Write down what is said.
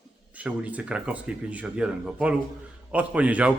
Przy ulicy Krakowskiej 51 w Opolu od poniedziałku.